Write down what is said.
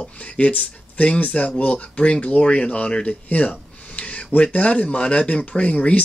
It's things that will bring glory and honor to Him. With that in mind, I've been praying recently.